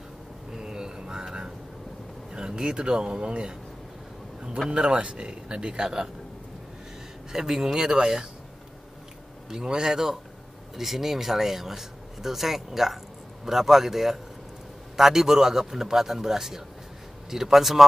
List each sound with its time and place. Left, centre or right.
0.5 s a sound: centre
2.3 s speech: right
4.6 s speech: right
7.3 s speech: centre
9.5 s a man's voice: centre